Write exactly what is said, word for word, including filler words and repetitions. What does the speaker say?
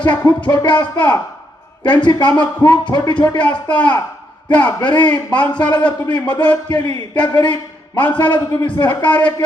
खूप छोट्या असतात, त्यांची कामं खूप छोटी छोटी असतात. त्या गरीब माणसाला जर तुम्ही मदत केली, त्या गरीब माणसाला जर तुम्ही सहकार्य केलं.